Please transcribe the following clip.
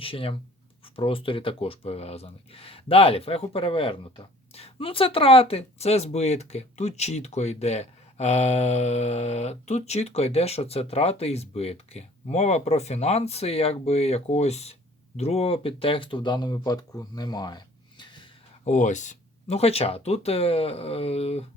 В просторі також пов'язаний. Далі, феху перевернута. Ну, це трати, це збитки. Тут чітко йде. Тут чітко йде, що це трати і збитки. Мова про фінанси, якби якогось другого підтексту в даному випадку немає. Ось. Ну, хоча тут.